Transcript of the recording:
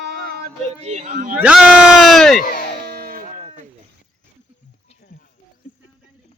જય.